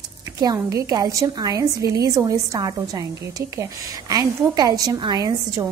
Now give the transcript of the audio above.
क्या होंगे, calcium ions release होने स्टार्ट हो जाएंगे, ठीक है। एंड वो कैल्शियम आयंस जो